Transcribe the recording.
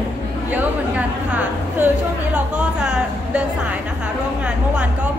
เยอะเหมือนกันค่ะ คือช่วงนี้เราก็จะเดินสายนะคะ ร่วมงานเมื่อวานก็